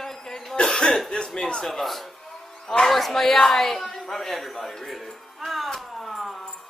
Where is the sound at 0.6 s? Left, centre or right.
Left.